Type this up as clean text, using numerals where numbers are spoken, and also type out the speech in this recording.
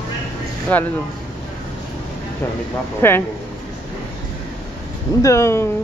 I gotta do. Trying to make my phone. Okay. No.